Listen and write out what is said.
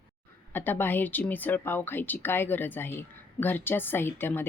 आता बाहेरची मिसळ पाव खायची काय गरज आहे? घरच्याच साहित्यामध्ये.